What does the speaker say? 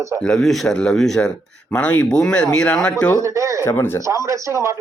Love you sir, love you sir. మనం ఈ భూమి మీద మీరు అన్నట్టు చెప్పండి సార్. సామరస్యంగా.